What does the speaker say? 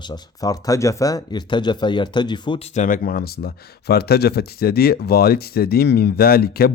Fartacefe, irtecefe, yertecifu titremek manasında. Fartacefe titredi, vali titredi min zalike.